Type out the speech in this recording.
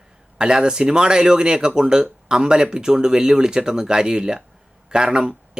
അല്ലാതെ സിനിമാ ഡയലോഗിനെയൊക്കെ കൊണ്ട് അമ്പലപ്പിച്ചുകൊണ്ട് വെല്ലുവിളിച്ചിട്ടൊന്നും കാര്യമില്ല. കാരണം.